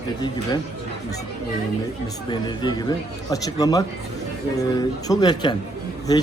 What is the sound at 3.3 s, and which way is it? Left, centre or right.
Speech, centre.